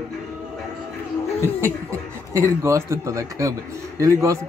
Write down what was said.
Ele gosta de estar na câmera. Ele gosta.